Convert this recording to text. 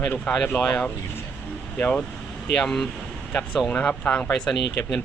ให้ลูกค้าเรียบร้อยครับ เดี๋ยวเตรียมจัดส่งนะครับ ทางไปรษณีย์เก็บเงิน